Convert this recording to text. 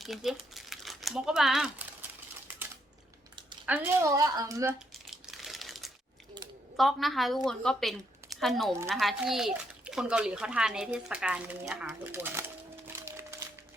กินสิ 먹어봐 อันนี้เราว่า ต๊อกนะคะ ทุกคนก็เป็นขนมนะคะ ที่คนเกาหลีเขาทานในเทศกาลนี้นะคะ ทุกคน